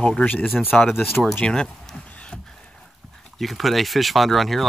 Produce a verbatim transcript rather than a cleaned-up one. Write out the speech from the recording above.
Holders is inside of this storage unit. You can put a fish finder on here.